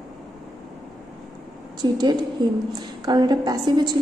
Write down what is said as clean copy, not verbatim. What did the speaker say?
Cheated him, কারণ এটা প্যাসিভে ছিল।